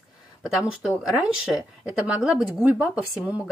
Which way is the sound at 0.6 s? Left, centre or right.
Centre.